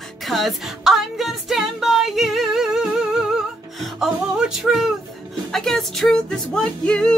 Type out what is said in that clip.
'Cause I'm gonna stand by you. Oh, truth, I guess truth is what you